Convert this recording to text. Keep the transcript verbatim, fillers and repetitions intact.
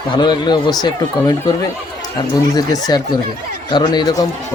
ভালো লাগলে অবশ্যই একটু কমেন্ট করবে আর বন্ধুদেরকে শেয়ার করবে, কারণ এইরকম।